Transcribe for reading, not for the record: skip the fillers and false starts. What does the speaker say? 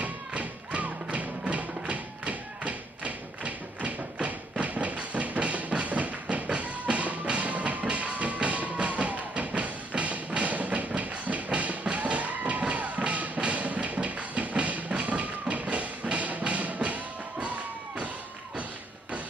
(no speech)